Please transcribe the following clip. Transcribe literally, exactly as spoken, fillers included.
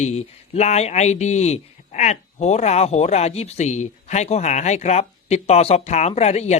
Line ไอ ดี แอทโหราโหรายี่สี่ให้ข้อหาให้ครับ ติดต่อสอบถามรายละเอียด